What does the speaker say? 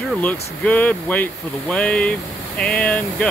Looks good. Wait for the wave and go.